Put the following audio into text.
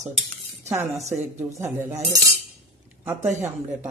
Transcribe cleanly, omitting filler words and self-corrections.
असं छान असं एकजीव झालेलं आहे. आता हे आमलेट.